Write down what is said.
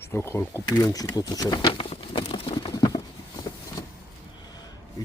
Sztokholm, kupiłem ci to, co trzeba. I